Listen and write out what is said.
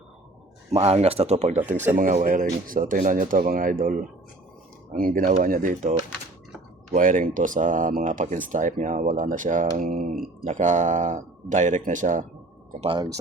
Maangas na to pagdating sa mga wiring. So tingnan nyo to, mga idol. Ang ginawa niya dito, wiring to sa mga package type niya. Wala na siyang naka-direct na siya kapag.